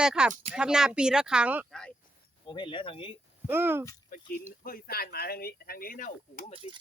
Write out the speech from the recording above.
ค่ะทำนาปีละครั้ง ใช่ผมเห็นแล้วทางนี้ อืม ไปกินเพื่ออีสานมาทางนี้ ทางนี้นะโอ้โหมันติด